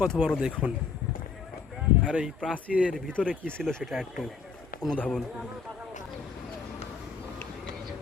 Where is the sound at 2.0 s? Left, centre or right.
Centre.